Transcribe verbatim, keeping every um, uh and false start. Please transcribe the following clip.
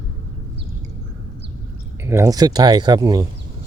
หลังสุดท้ายครับนี่